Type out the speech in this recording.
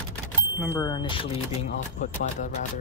I remember initially being off-put by the rather